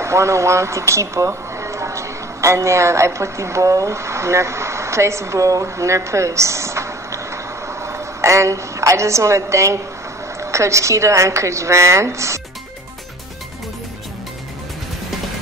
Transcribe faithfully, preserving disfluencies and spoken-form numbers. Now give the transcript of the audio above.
One on one with the keeper, and then I put the ball in their, place the ball in their post. And I just want to thank Coach Keita and Coach Vance.